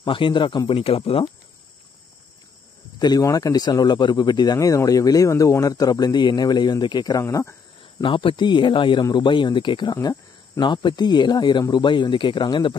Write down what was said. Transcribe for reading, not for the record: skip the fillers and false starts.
Mahindra company கலப்பு தான். தெளிவான கண்டிஷனில் உள்ள பருப்பு பெட்டி தாங்க. இதனுடைய விலை வந்து ஓனர் தரப்புலேருந்து என்ன விலை வந்து கேட்குறாங்கன்னா 47,000 ரூபாய் வந்து கேட்குறாங்க. 47,000 ரூபாய் வந்து கேட்குறாங்க. இந்த